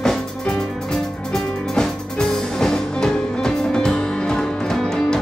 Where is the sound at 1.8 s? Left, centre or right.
Centre.